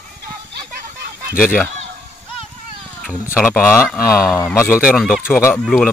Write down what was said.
Jeja. Salapa a Mazual te rawn dawk chhuak a blue.